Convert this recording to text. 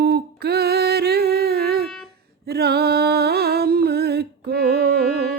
कर राम को।